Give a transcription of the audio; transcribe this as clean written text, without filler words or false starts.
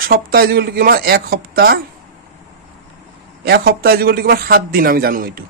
সপ্তাহ is equal to কিমান? এক সপ্তাহ is equal to কিমান? 7 দিন, আমি জানো এইটো।